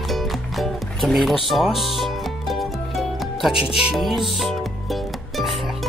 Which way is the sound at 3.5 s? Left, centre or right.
Centre.